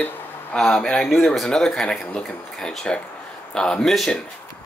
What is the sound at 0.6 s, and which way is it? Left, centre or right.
Speech, centre.